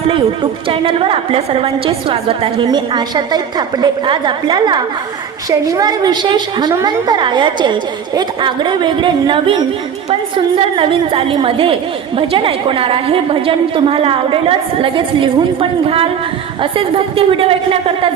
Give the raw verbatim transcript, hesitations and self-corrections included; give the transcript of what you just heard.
आपल्या यूट्यूब चॅनलवर आपल्या सर्वांचे स्वागत आहे. मी आशाताई थापडे. आज आपल्याला शनिवार विशेष हनुमंतरायाचे एक आगळे वेगळे नवीन पण सुंदर नवीन चालीमध्ये भजन ऐकवणार आहे. भजन तुम्हाला आवडेलच, लगेच लिहून पण घ्याल. असेच भक्ती व्हिडिओ ऐकण्याकरता.